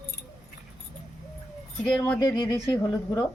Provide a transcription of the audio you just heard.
চিড়ের মধ্যে দিয়ে দিচ্ছি হলুদ গুঁড়ো।